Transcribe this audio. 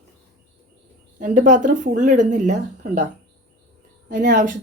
രണ്ട് പാത്രം ഫുള്ളിടുന്നില്ല, കണ്ടോ, അതിന്.